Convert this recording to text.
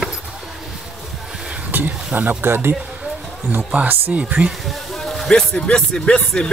Ok, la n ap gade, nou pase epi. Bese, bese, bese.